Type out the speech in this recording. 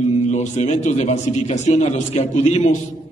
Los eventos de basificación a los que acudimos.